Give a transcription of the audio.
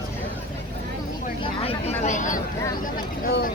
हो.